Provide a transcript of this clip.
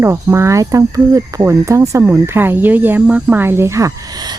ดอกไม้ทั้งพืชผลทั้งสมุนไพรเยอะแยะมากมายเลยค่ะ